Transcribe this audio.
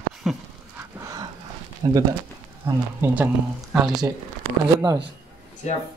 Aku tak anu nginceng alis sik. Lanjut, Mas. Siap.